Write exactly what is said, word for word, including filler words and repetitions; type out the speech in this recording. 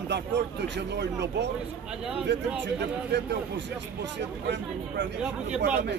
Dakord të qëndrojnë në oborr, vetëm që deputetët e opozitës mos jenë të pranishëm në parlament.